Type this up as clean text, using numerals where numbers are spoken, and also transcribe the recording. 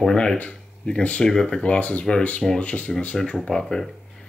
0.8, you can see that the glass is very small. It's just in the central part there.